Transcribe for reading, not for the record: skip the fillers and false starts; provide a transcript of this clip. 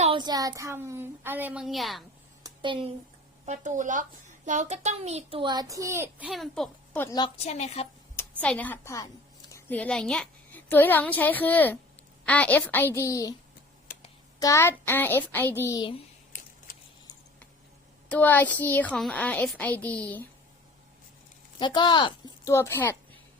เราจะทำอะไรบางอย่าง เป็นประตูล็อก เราก็ต้องมีตัวที่ให้มันปลดล็อกใช่ไหมครับ ใส่รหัสผ่าน หรืออะไรเงี้ย ตัวที่เราต้องใช้คือ RFID การ์ด RFID ตัว key ของ RFID แล้วก็ตัว pad.